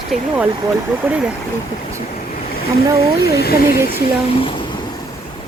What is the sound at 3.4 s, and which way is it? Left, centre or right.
Speech, left.